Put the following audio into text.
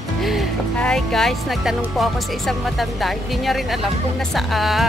Hi guys, nagtanong po ako sa isang matanda. Hindi niya rin alam kung nasaan.